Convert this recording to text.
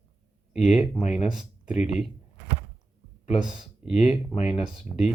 A minus 3d plus A minus D.